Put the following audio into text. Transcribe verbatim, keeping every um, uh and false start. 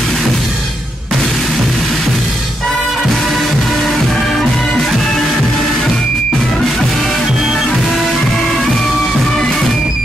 (no speech)